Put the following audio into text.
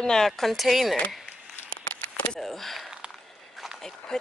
In a container. So I put